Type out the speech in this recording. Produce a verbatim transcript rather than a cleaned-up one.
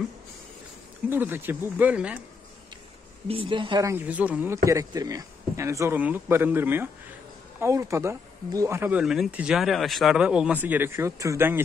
Buradaki bu bölme bizde herhangi bir zorunluluk gerektirmiyor. Yani zorunluluk barındırmıyor. Avrupa'da bu ara bölmenin ticari araçlarda olması gerekiyor. TÜV'den.